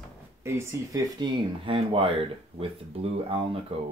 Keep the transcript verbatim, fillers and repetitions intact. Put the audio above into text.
A C fifteen hand wired with blue Alnico.